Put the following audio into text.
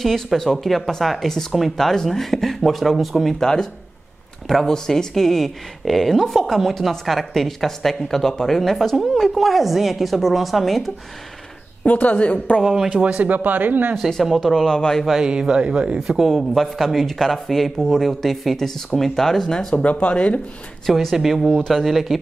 Isso, pessoal, eu queria passar esses comentários, né? Mostrar alguns comentários para vocês que não focar muito nas características técnicas do aparelho, né? Fazer meio que uma resenha aqui sobre o lançamento. Vou trazer, provavelmente vou receber o aparelho, né? Não sei se a Motorola vai ficar meio de cara feia aí por eu ter feito esses comentários, né? Sobre o aparelho. Se eu receber, eu vou trazer ele aqui.